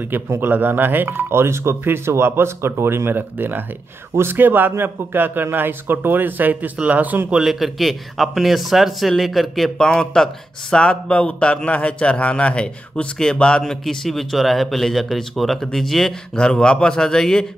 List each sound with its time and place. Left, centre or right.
0.0 s speech: right
3.2 s speech: right
7.4 s a man's voice: centre
9.8 s speech: centre